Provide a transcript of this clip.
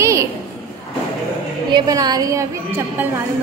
ये बना रही है अभी चप्पल मारूंगा।